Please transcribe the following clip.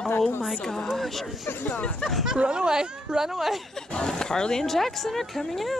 Oh my gosh. Run away, run away. Carly and Jackson are coming out.